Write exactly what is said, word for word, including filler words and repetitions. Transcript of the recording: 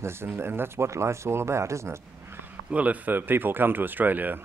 And, and that's what life's all about, isn't it? Well, if uh, people come to Australia